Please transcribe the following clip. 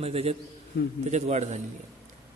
त्याच्यात वाढ झालेली आहे.